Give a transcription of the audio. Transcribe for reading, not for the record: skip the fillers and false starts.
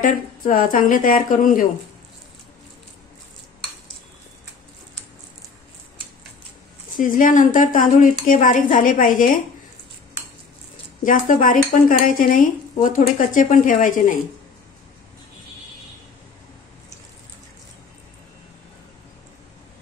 Batter चांगले तयार करून घेऊ. शिजल्यानंतर तांदूळ इतके बारीक झाले पाहिजे, जास्त बारीक पण करायचे नाही व थोडे कच्चे पण ठेवायचे नाही.